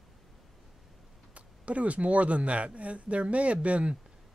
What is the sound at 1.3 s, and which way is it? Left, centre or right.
Speech, right.